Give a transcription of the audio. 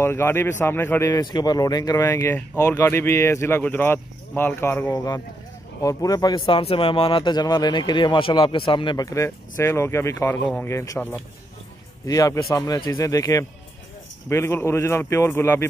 और गाड़ी भी सामने खड़ी हुई है, इसके ऊपर लोडिंग करवाएंगे। और गाड़ी भी है ज़िला गुजरात, माल कार्गो होगा। और पूरे पाकिस्तान से मेहमान आते हैं जानवर लेने के लिए। माशाल्लाह आपके सामने बकरे सेल होके अभी कार्गो होंगे इंशाल्लाह। ये आपके सामने चीज़ें देखें, बिल्कुल ओरिजिनल प्योर गुलाबी।